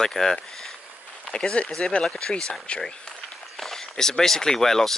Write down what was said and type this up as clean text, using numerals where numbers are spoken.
Like a, I guess is it a bit like a tree sanctuary? It's basically where lots of